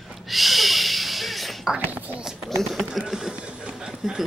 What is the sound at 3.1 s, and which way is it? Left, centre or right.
Mechanisms, centre.